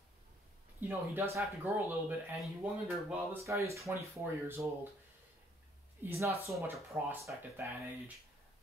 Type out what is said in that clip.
You know, he does have to grow a little bit, and you wonder, well, this guy is 24 years old. He's not so much a prospect at that age.